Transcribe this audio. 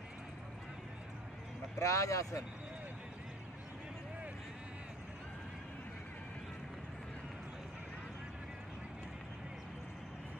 Nataraj आसन।